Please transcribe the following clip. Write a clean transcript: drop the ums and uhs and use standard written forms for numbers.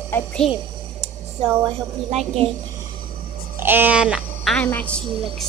I paint. So I hope you like it. And I'm actually like